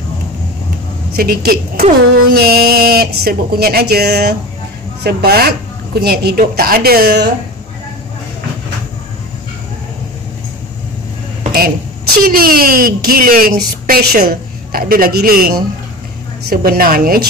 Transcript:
Sedikit kunyit, serbuk kunyit aja. Sebab kunyit hidup tak ada. And cili giling special. Tak adalah giling. Sebenarnya.